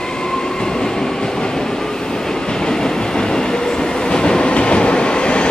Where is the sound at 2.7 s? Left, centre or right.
Centre.